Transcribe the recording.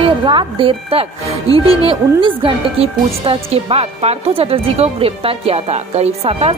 रात देर तक ईडी ने 19 घंटे की पूछताछ के बाद पार्थो चटर्जी को गिरफ्तार किया था। करीब 27